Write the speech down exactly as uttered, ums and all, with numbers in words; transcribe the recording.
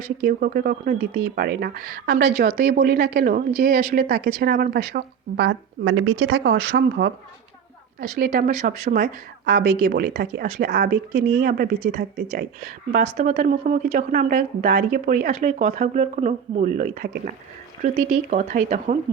কেউ কাউকে কখনো দিতেই পারে না। আমরা যতই বলি না কেন যে আসলে তাকে ছাড়া আমার বাসা বা মানে বেঁচে থাকা অসম্ভব, আসলে এটা আমরা সবসময় আবেগে বলে থাকি। আসলে আবেগকে নিয়েই আমরা বেঁচে থাকতে চাই। বাস্তবতার মুখোমুখি যখন আমরা দাঁড়িয়ে পড়ি, আসলে ওই কথাগুলোর কোনো মূল্যই থাকে না। প্রতিটি কথাই তখন।